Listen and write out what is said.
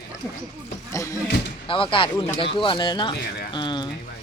ถ้าอากาศอุ่นก็คือว่านั่นแหละเนาะ